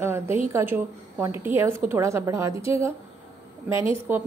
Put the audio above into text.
दही का जो क्वांटिटी है उसको थोड़ा सा बढ़ा दीजिएगा। मैंने इसको।